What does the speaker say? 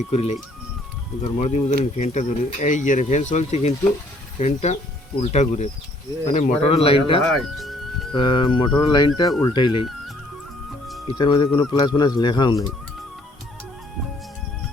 করিলাই গরমের দিন বুঝলেন, ফ্যানটা ধরে এই ইয়ে ফ্যান চলছে, কিন্তু ফ্যানটা উল্টা ঘুরে, মানে মোটরের লাইনটা উল্টাইলেই। এটার মধ্যে কোনো প্লাস মাইনাস লেখাও নাই।